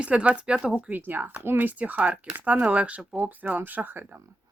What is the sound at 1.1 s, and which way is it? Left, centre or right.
Speech, right.